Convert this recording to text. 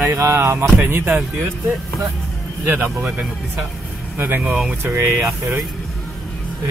Traiga más peñita el tío este. Yo tampoco tengo prisa, no tengo mucho que hacer hoy.